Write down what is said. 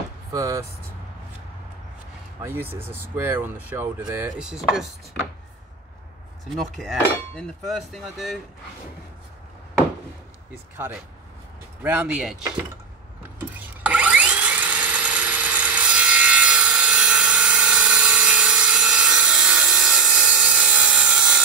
First, I use it as a square on the shoulder there. This is just to knock it out. Then the first thing I do is cut it round the edge.